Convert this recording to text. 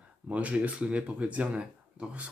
Może jesli niepowiedziane, to.